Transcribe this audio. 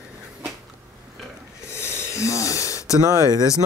Yeah. No. Dunno, there's no.